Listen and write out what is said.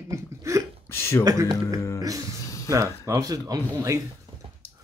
Jongen, jongen. Nou, waarom is het om eten?